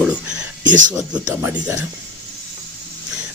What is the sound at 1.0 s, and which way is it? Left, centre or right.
Speech, centre.